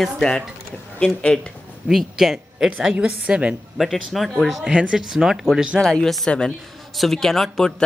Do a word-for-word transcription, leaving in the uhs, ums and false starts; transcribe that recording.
Is that in it we can, it's i O S seven, but it's not ori-, hence it's not original i O S seven, so we cannot put the